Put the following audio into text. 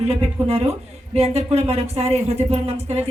పెట్టుకున్నారు. మీ అందరు కూడా మరొకసారి హృదయపూర్వక నమస్కారం.